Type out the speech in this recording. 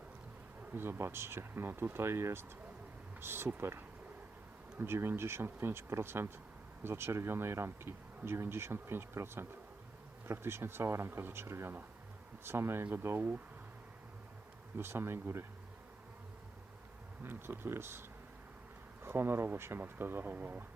Zobaczcie, no tutaj jest super. 95% zaczerwionej ramki. 95%. Praktycznie cała ramka zaczerwiona. Od samego dołu do samej góry. No to tu jest honorowo się matka zachowała.